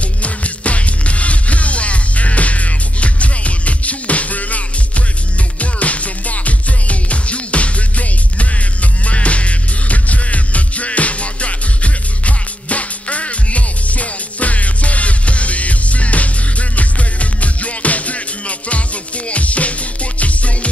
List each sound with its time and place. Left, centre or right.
0.2 s music: left